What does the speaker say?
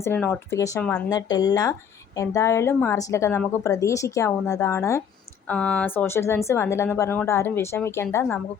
Notification വന്നിട്ടില്ല. എന്തായാലും മാർച്ചിലൊക്കെ നമുക്ക് പ്രതീക്ഷിക്കാവുന്നതാണ്. സോഷ്യൽ സയൻസ് വന്നില്ലെന്ന് പറഞ്ഞുകൊണ്ട് ആരും വിഷമിക്കേണ്ട. നമുക്ക്.